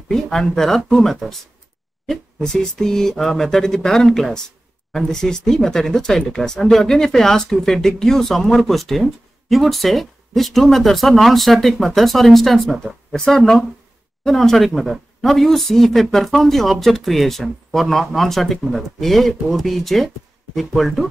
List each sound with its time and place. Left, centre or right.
0.1 s speech: centre